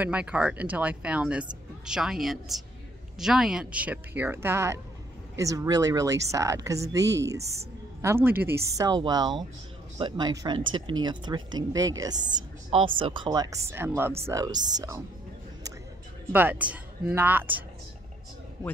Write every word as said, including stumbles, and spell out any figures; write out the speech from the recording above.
In my cart until I found this giant, giant chip here. That is really, really sad because these, not only do these sell well, but my friend Tiffany of Thrifting Vegas also collects and loves those. So, but not with